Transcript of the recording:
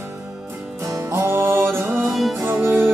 Autumn colors.